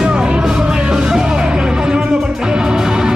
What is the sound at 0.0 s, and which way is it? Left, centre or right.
Music, centre.